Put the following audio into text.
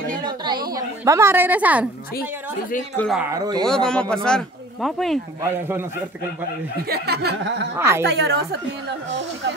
¿Vamos a regresar? Sí, sí, sí. Claro, todos vamos a pasar. Vamos pues. Vaya, buena suerte que le vaya bien. Ay, Hasta lloroso tiene los ojos.